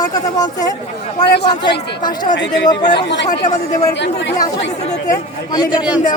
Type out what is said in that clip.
কথা বলছে, পরে বলছে 5টা বাজে দেবো, পরে বলছে 6টা বাজে দেবো, এরকম করে খালি আশা দিতে দিতে মানে বেতন দেওয়া।